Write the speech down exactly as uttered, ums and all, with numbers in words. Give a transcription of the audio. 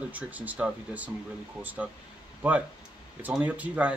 Tricks and stuff. He does some really cool stuff. But it's only up to you guys.